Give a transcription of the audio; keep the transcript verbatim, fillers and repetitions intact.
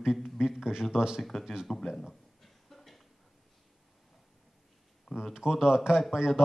bitka že dostikrat izgubljena. Tako da, kaj pa je